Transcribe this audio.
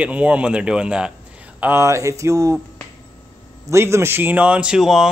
Getting warm when they're doing that. If you leave the machine on too long,